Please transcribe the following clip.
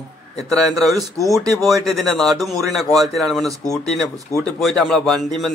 എത്ര ഒരു സ്കൂട്ടി പോയിട്ട് ഇതിന്റെ നടുമുറിനെ കോലത്തിലാണ് പറഞ്ഞ സ്കൂട്ടി പോയിട്ട് നമ്മളെ വണ്ടിമ.